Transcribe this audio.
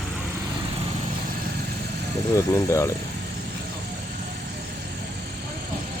ഇങ്ങോട്ട് വരുന്നുണ്ട് ആള്.